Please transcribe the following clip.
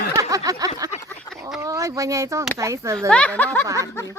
โอ้ย พ่อใหญ่ทองใสเสลอไปเนาะบาดนี้